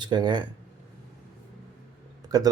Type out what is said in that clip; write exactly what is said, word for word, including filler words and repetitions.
வச்சுக்கோங்க. பக்கத்தில்.